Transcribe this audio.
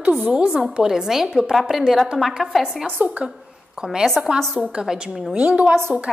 Muitos usam, por exemplo, para aprender a tomar café sem açúcar. Começa com açúcar, vai diminuindo o açúcar.